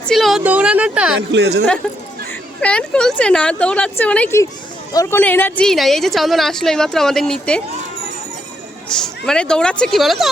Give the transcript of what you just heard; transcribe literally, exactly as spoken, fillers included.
ছিল দৌড়ানোটা। প্যান্ট খুলে গেছে না? প্যান্ট খুলছে না, দৌড়াচ্ছে, মানে কি ওর কোনো এনার্জি নাই। এই যে চন্দন আসলো এইমাত্র আমাদের নিতে, মানে দৌড়াচ্ছে কি বলো তো।